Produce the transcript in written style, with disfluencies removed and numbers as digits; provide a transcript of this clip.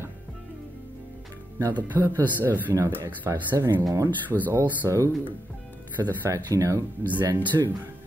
Now the purpose of, you know, the X570 launch was also for the fact, you know, Zen 2.